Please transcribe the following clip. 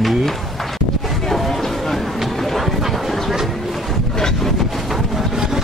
นี้